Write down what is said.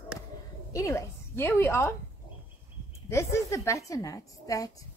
Anyways, here we are. This is the butternut that